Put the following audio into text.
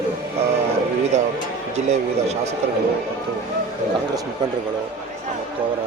ವಿವಿಧ ಜಿಲ್ಲೆಯ ವಿವಿಧ ಶಾಸಕರುಗಳು ಮತ್ತು ಕಾಂಗ್ರೆಸ್ ಮುಖಂಡರುಗಳು ಮತ್ತು ಅವರ.